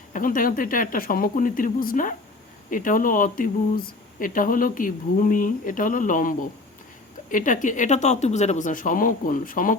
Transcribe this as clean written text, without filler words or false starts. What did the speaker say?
এখন দেখেন তো এটা একটা সমকোণী ত্রিভুজ না? এটা হলো অতিভুজ, এটা হলো কি ভূমি, এটা হলো লম্ব। এটা কি? এটা তো অতিভুজ, এটা বুঝলেন সমকোণ।